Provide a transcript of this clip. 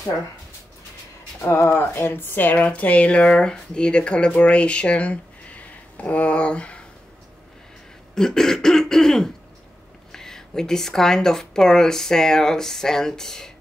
And Sarah Taylor did a collaboration with this kind of pearl cells, and